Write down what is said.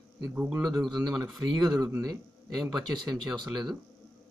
ఇది గూగుల్లో దొరుకుతుంది, మనకు ఫ్రీగా దొరుకుతుంది, ఏం పర్చేస్ ఏం చేయవసరం లేదు.